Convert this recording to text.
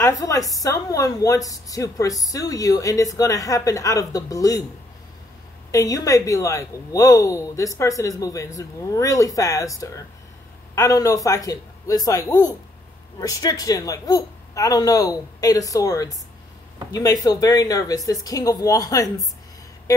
I feel like someone wants to pursue you and it's going to happen out of the blue. And you may be like, whoa, this person is moving really fast. Or I don't know if I can. It's like, ooh, restriction. Like, ooh, I don't know. Eight of Swords. You may feel very nervous. This King of Wands.